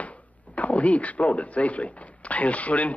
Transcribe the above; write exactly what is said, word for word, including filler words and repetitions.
How will he explode it safely? He'll shoot him.